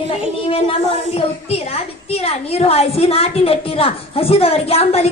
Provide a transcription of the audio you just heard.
ನೀವೇ ನಮ್ಮೊಂದಿಗೆ ಉತ್ತೀರಾ ಬಿತ್ತೀರಾ, ನೀರು ಹಾಯಿಸಿ ನಾಟಿ ನೆಟ್ಟಿರಾ, ಹಸಿದವರಿಗೆ ಅಂಬಲಿ.